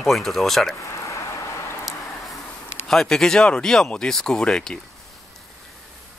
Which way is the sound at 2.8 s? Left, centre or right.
Centre.